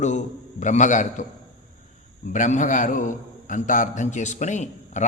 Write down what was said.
బ్రహ్మగారితో. బ్రహ్మగారు అంతా అర్థం చేసుకుని.